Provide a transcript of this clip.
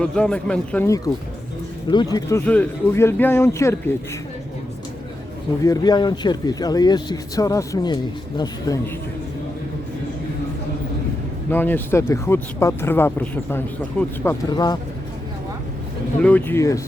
Rodzonych męczenników. Ludzi, którzy uwielbiają cierpieć. Uwielbiają cierpieć, ale jest ich coraz mniej, na szczęście. No niestety, chucpa trwa, proszę Państwa, chucpa trwa. Ludzi jest.